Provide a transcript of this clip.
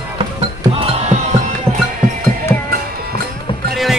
Dari.